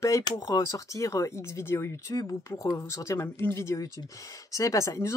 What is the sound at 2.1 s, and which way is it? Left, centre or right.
Speech, left.